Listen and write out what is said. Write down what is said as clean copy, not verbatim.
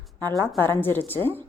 நல்லா கரைஞ்சிருச்சு.